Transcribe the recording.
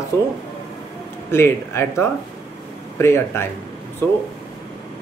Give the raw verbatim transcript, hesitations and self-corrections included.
Also played at the prayer time. So.